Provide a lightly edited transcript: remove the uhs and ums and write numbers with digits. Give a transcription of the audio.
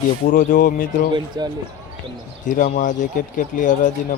પૂરો જોવો મિત્રો. જીરામાં આજે કેટલી હરાજીના.